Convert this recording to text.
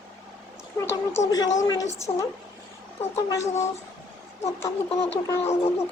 মোটামুটি ভালোই মানুষ ছিল। এই তো বাহিরের গেটটা, ভিতরে ঢোকার এই যে।